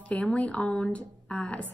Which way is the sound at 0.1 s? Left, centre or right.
Centre.